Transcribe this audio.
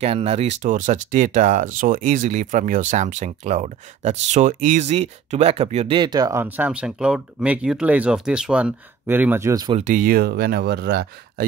can restore such data so easily from your Samsung Cloud. That's so easy to back up your data on Samsung Cloud. Make utilize of this one, very much useful to you whenever